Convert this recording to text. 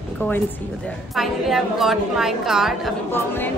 Go and see you there. Finally I have got my card. अभी permanent.